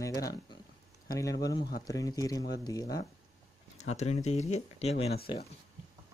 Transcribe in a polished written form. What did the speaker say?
කරන්නේ. හරි, ඊළඟට බලමු හතරවෙනි තියරිය මොකක්ද කියලා. හතරවෙනි තියරිය ටිකක් වෙනස් එකක්.